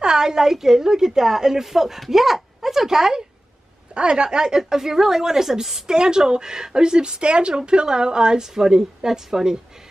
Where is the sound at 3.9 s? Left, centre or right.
Right.